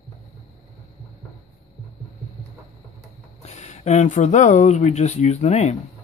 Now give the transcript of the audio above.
And for those, we just use the name.